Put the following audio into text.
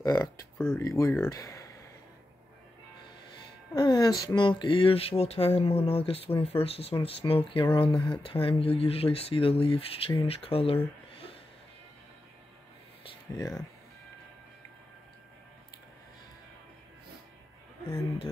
Act pretty weird. Smoky usual time on August 21st is when it's smoky. Around that time you'll usually see the leaves change color. Yeah. And